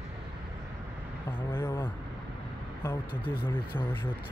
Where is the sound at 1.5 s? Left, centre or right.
Centre.